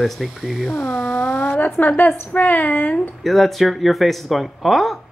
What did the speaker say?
A sneak preview. Aw, that's my best friend. Yeah, that's your face is going, oh.